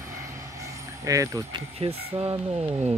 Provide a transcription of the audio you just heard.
今朝の